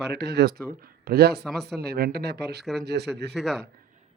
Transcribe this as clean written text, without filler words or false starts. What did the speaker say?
పర్యటనలు చేస్తూ ప్రజా సమస్యల్ని వెంటనే పరిష్కారం చేసే దిశగా.